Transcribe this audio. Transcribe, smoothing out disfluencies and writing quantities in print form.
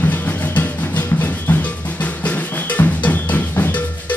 (no speech)